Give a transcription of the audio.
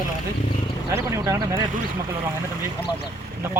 வந்து சரி பண்ணி விட்டாங்கன்னா நிறைய டூரிஸ்ட் மக்கள் வருவாங்க. என்ன தம்பி? ஆமாம் சார். இந்த.